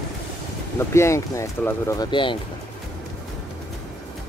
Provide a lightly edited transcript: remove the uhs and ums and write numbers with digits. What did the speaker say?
No piękne jest to lazurowe, piękne.